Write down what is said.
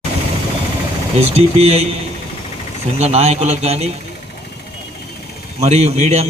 SDPI సంఘ నాయకులకు కానీ మరియు మీడియా.